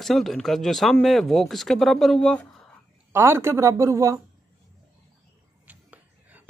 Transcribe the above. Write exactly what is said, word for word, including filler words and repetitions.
तो इनका जो सम है वो किसके बराबर हुआ, आर के बराबर हुआ।